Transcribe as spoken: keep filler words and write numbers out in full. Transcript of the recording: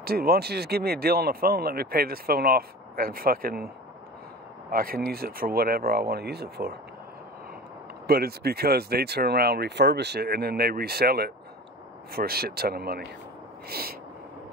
Dude, why don't you just give me a deal on the phone? Let me pay this phone off and fucking I can use it for whatever I want to use it for. But it's because they turn around, refurbish it, and then they resell it for a shit ton of money.